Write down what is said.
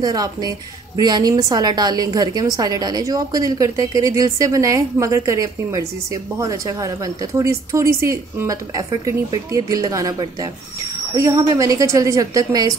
अंदर आपने बिरयानी मसाला डालें, घर के मसाले डालें, जो आपका दिल करता है करें, दिल से बनाएं मगर करें अपनी मर्ज़ी से। बहुत अच्छा खाना बनता है। थोड़ी थोड़ी सी मतलब एफर्ट करनी पड़ती है, दिल लगाना पड़ता है। और यहाँ पे मैंने कहा चलते जब तक मैं।